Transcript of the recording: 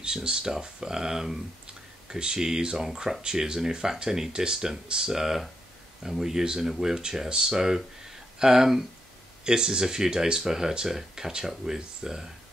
And stuff, because she's on crutches, and in fact any distance, and we're using a wheelchair. So this is a few days for her to catch up with.